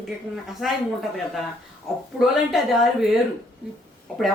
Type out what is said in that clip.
అసహ్యంగా ఉంటుంది కదా. అప్పుడు అంటే అది ఆరు వేరు. అప్పుడు.